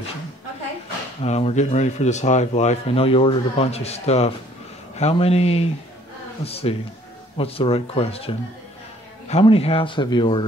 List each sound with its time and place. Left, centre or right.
1.2 s speech: centre